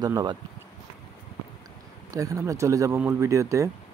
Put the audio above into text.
ধন্যবাদ। তো এখন আমরা চলে যাব মূল ভিডিওতে।